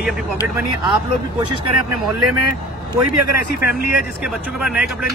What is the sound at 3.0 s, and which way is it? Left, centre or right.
Speech, right.